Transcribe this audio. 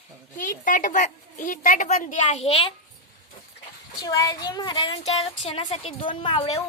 ही तटबंदी आहे. शिवाजी महाराजांच्या रक्षणासाठी दोन मावळे.